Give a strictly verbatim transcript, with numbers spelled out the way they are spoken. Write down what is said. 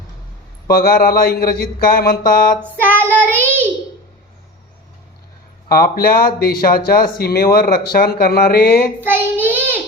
पगाराला इंग्रजीत काय म्हणतात? सॅलरी. आपल्या देशाच्या सीमेवर रक्षण करणारे? सैनिक.